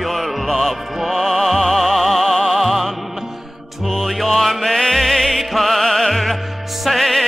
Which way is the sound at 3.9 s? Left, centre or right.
Centre.